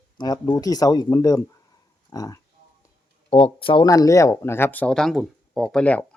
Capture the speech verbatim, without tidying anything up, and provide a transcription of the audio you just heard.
นะครับ ดูที่เสาอีกเหมือนเดิม อ่า ออกเสานั่นแล้วนะครับ เสาทั้งบุญออกไปแล้ว